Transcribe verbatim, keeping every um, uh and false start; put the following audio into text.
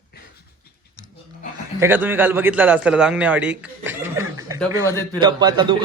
हे का तुम्ही काल बघितला असताना अंगणवाडीक डबे वाजत. टप्पाचा.